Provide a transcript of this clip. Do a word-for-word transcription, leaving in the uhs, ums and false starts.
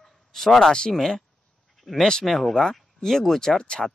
स्वराशि में मेष में होगा। ये गोचर छात्र।